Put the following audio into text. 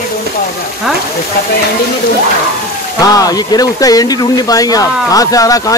हाँ? उसका तो एंड ही नहीं ढूंढ। हाँ, ये कह रहे उसका एंड he ढूंढ नहीं पाएंगे आप, कहाँ से आ रहा कहाँ।